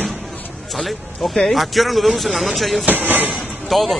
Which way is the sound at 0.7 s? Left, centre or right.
Centre.